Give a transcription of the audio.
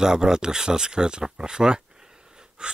Обратно 16 километров прошла.